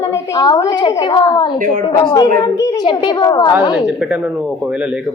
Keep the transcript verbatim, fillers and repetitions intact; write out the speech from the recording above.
అవును, చెప్పి పోవాలి, చెప్పి పోవాలి, చెప్పి పోవాలి. కాదు, నేను చెప్పే టైంలో నువ్వు ఒకవేళ లేక.